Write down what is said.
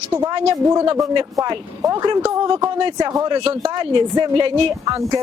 Влаштування буронабивних паль. Окрім того, виконуються горизонтальні земляні анкери.